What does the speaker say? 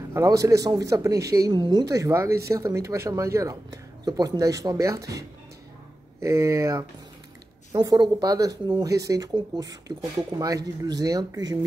A nova seleção visa preencher aí muitas vagas e certamente vai chamar geral. As oportunidades estão abertas. Não foram ocupadas num recente concurso, que contou com mais de 200